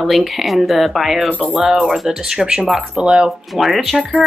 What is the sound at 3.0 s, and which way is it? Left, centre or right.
Speech, right.